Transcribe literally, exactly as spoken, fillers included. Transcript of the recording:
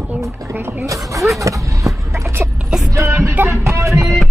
But.